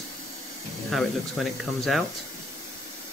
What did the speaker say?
How it looks when it comes out.